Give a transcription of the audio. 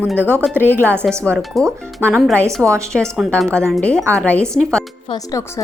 ముందుగా ఒక 3 గ్లాసెస్ వరకు మనం రైస్ వాష్ చేసుకుంటాం కదండి, ఆ రైస్ని ఫస్ట్ ఒకసారి.